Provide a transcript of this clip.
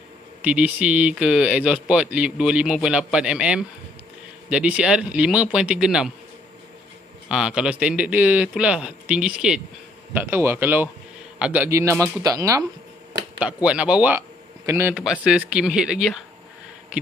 TDC ke exhaust port 25.8 mm. Jadi CR 5.36. Ha, kalau standard dia itulah tinggi sikit. Tak tahu lah kalau agak gear 6 aku tak ngam, tak kuat nak bawa, kena terpaksa skim head lagi lah.